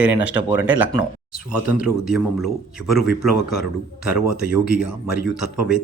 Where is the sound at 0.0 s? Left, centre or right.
Centre.